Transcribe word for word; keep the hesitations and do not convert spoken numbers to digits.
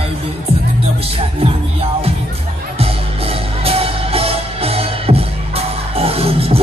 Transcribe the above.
Baby, took a double shot and then we all went.